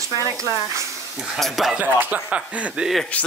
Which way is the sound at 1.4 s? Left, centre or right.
Centre.